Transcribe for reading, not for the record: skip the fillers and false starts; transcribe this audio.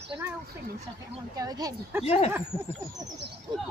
When I all finish, I think I want to go again. Yeah.